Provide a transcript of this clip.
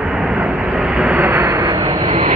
(no speech)